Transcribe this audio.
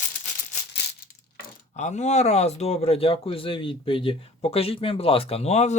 А ну а раз, добре, дякую за відповіді. Покажіть мені, будь ласка, ну а